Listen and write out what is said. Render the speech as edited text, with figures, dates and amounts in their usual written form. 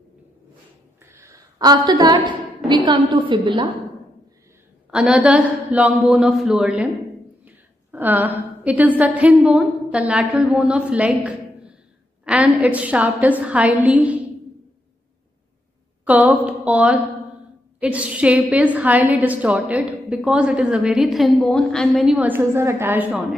After that, we come to fibula, another long bone of lower limb. It is the thin bone, the lateral bone of leg, and its shaft is highly curved or its shape is highly distorted because it is a very thin bone and many muscles are attached on it.